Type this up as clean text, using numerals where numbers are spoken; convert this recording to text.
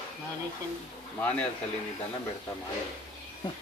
మానేశాను. మానేయాలి తల్లి, నీ దండం పెడతా, మానే.